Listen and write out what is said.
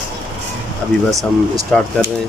अभी बस हम स्टार्ट कर रहे हैं।